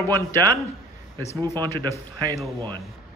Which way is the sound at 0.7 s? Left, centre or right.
Centre.